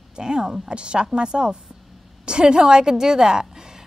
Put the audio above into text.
Damn, I just shocked myself. Didn't know I could do that.